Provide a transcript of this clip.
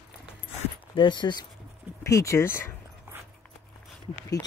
This is Peaches.